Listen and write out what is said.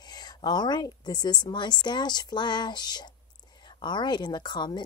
All right, this is my stash flash. All right, in the comment